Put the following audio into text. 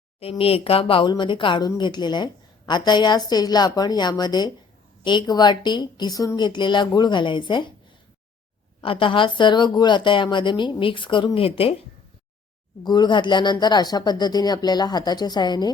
ते मी एका बाउलमध्ये काढून घेतलेलं आहे. आता या स्टेजला आपण यामध्ये एक वाटी किसून घेतलेला गूळ घालायचा आहे. आता हा सर्व गूळ आता यामध्ये मी मिक्स करून घेते. गूळ घातल्यानंतर अशा पद्धतीने आपल्याला हाताच्या साहाय्याने.